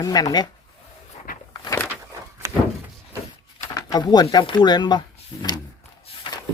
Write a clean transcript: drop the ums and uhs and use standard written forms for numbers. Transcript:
แม่นๆ เนี่ย เอาผู้จับคู่เลยแม่นบ่ อืม